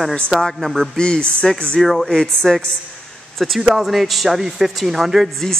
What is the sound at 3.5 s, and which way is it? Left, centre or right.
Speech, centre.